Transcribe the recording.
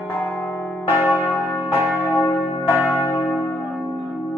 (no speech)